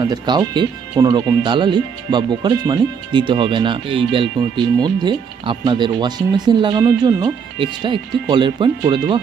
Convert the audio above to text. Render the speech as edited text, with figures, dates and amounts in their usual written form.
আপনাদের কাউকে কোনো রকম দালালি বা ব্রোকারেজ মানি দিতে হবে না। এই ব্যালকনিটির মধ্যে আপনাদের ওয়াশিং মেশিন লাগানোর জন্য এক্সট্রা একটি কলের পয়েন্ট করে দেওয়া।